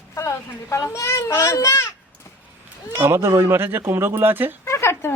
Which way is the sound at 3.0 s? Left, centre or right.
Right.